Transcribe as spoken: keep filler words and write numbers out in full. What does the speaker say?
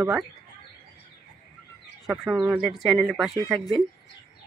ধন্যবাদ। সবসময় আমাদের চ্যানেলের পাশেই থাকবেন।